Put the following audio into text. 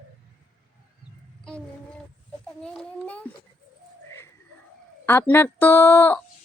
আপনার তো।